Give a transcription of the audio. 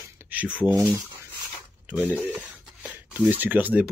Chiffon, tous les stickers des